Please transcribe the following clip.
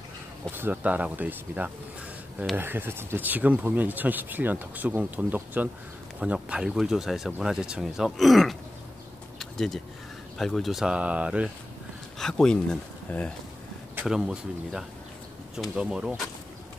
없어졌다라고 되어 있습니다. 그래서 진짜 지금 보면 2017년 덕수궁 돈덕전 권역 발굴조사에서 문화재청에서 이제 발굴조사를 하고 있는 그런 모습입니다. 이쪽 너머로.